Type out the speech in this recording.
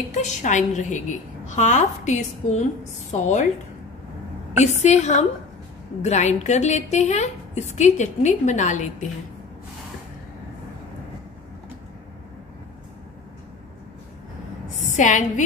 एक शाइन रहेगी। Half teaspoon salt. इसे हम ग्राइंड कर लेते हैं, इसकी चटनी बना लेते हैं। सैंडविच।